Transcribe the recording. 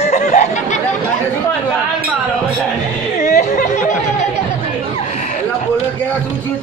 એલા બોલો કે શું થયું?